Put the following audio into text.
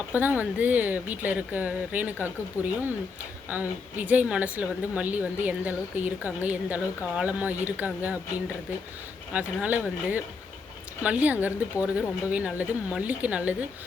அப்போ தான் வந்து வீட்டில் இருக்க ரேணுகாவுக்கு புரியும், விஜய் மனசில் வந்து மல்லி வந்து எந்த அளவுக்கு இருக்காங்க, எந்த அளவுக்கு ஆழமாக இருக்காங்க அப்படின்றது. அதனால் வந்து மல்லி அங்கேருந்து போகிறது ரொம்பவே நல்லது, மல்லிக்கு நல்லது.